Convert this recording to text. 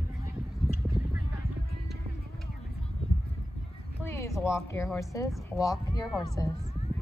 Please walk your horses, walk your horses.